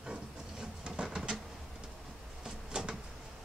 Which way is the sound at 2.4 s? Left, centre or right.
Centre.